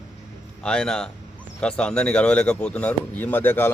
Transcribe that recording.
ఆయన కాస్త అందరినీ కలవలేకపోతున్నారు. ఈ మధ్యకాలం.